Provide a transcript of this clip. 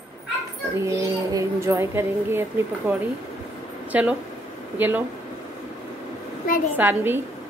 और ये एंजॉय करेंगे अपनी पकौड़ी। चलो ये लो सानवी।